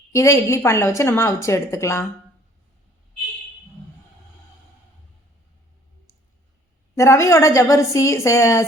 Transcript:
இதை இட்லி பானில் வச்சு நம்ம அவிச்சு எடுத்துக்கலாம். இந்த ரவையோட ஜவ்வரிசி.